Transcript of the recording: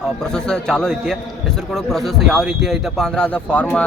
Process ಚಾಲೂ ಐತಿ. ಹೆಸರು ಕೊಡೋ ಪ್ರೊಸೆಸ್ ಯಾವ ರೀತಿ ಐತಪ್ಪ ಅಂದ್ರೆ, ಅದು ಫಾರ್ಮ್.